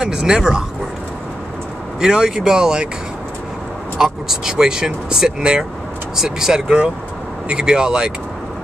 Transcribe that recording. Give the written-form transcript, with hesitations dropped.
Is never awkward. You know, you could be all like, awkward situation, sitting there, sitting beside a girl. You could be all like,